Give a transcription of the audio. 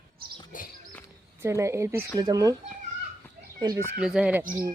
না এলপি স্কুলে যাবো, এলপি স্কুলে যাই।